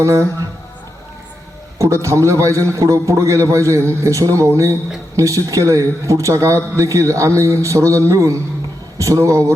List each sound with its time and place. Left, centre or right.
0.0 s a man's voice: right
1.8 s a man's voice: right